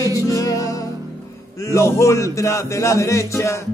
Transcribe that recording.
Los ultras de la derecha.